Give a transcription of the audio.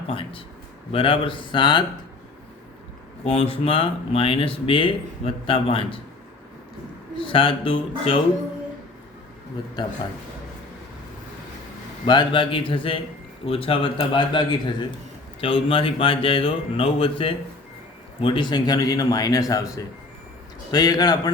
5 બરાબર 7 કૌંસમાં -2 વત્તા 5, 7 દુ 14 વત્તા 5. બાદ બાકી થશે, ઓછા વત્તા બાદ બાકી થશે. 14માંથી 5 જાય તો 9 વધશે. મોટી સંખ્યાનું ચિહ્ન માઇનસ આવશે. તો એ આગળ આપણને.